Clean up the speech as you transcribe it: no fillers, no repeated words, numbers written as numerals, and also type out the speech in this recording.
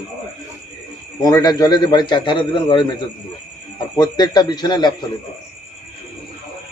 15 litre জলে দিয়ে বাড়ির চারধারে দেবেন, ঘরের মেঝেতে দেবেন, আর প্রত্যেকটা বিছানায় ল্যাপথলি দেবেন।